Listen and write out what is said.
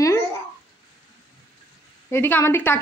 এদিকে আমার দিক।